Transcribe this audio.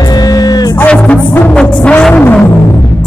Aufgezwungene Träume.